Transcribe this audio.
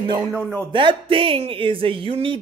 No, no, no. That thing is a you need